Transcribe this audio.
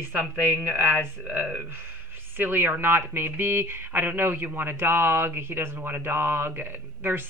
Something as silly or not it may be. I don't know, you want a dog, he doesn't want a dog. There's